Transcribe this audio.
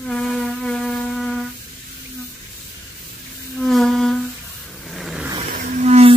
(no speech)